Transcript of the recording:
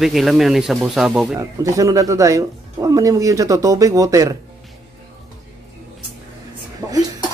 Kay lami na ni sabaw-sabaw. Kung sa sunod na to tayo, wa man nimo giyon sa to tubig, water.